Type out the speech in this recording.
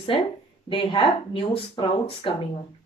And they have new sprouts coming out.